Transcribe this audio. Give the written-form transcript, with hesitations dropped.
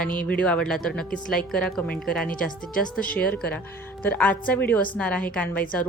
आणि व्हिडिओ आवडला तर नक्कीच लाईक करा, कमेंट करा आणि जास्तीत जास्त शेअर करा. तर आजचा व्हिडिओ असणार आहे कानबाईचा.